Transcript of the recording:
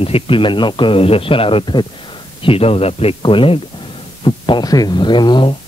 Ne sais plus maintenant que je suis à la retraite, si je dois vous appeler collègue, vous pensez vraiment?